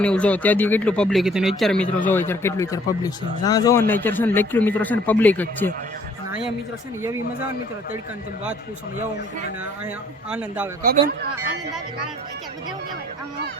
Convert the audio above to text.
એવું જો ત્યાંથી કેટલું પબ્લિક હતું ને અત્યારે મિત્રો જો અત્યારે કેટલું અત્યારે પબ્લિક છે. જ્યાં જોવો ને અત્યારે છે ને લખ્યું મિત્રો છે ને પબ્લિક જ છે. અને અહીંયા મિત્રો છે ને એવી મજા આવે ને મિત્રો, તડકાની તમે વાત પૂછો એવો મિત્રો, અને અહીંયા આનંદ આવે કા બેન? હા, આનંદ આવે, કારણ કે અત્યારે બધા એવું કહેવાય આમ.